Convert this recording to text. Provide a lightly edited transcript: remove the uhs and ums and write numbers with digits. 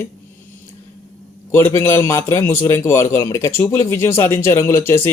కోడి పింగళాలు మాత్రమే ముసుగు రంగు వాడుకోవాలన్నమాట. ఇక చూపులకు విజయం సాధించే రంగులు వచ్చేసి